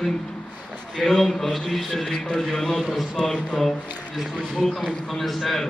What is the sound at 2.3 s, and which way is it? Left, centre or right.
Speech, centre.